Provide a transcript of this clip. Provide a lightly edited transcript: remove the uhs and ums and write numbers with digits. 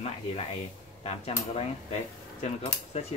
Mại thì lại 800 các bác nhé. Đấy, chân gốc rất chi.